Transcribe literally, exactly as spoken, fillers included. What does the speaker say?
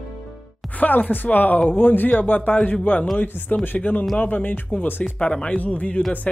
Fala pessoal, bom dia, boa tarde, boa noite, estamos chegando novamente com vocês para mais um vídeo da série.